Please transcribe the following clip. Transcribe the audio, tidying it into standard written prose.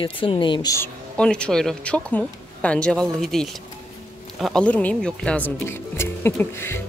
Fiyatı neymiş? 13 euro. Çok mu? Bence vallahi değil. Alır mıyım? Yok, lazım değil.